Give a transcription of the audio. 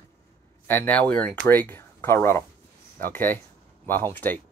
And now we are in Craig, Colorado. Okay, my home state.